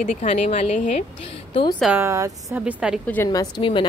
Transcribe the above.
दिखाने वाले हैं। तो 26 तारीख को जन्माष्टमी मना।